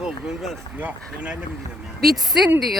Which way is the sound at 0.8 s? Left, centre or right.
Right.